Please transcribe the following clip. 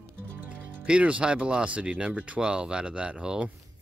Peter's High Velocity, number 12 out of that hole.